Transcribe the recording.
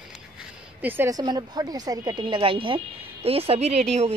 तो इस तरह से मैंने बहुत ढेर सारी कटिंग लगाई है, तो ये सभी रेडी हो गई।